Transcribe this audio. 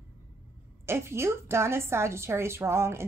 If you've done a Sagittarius wrong and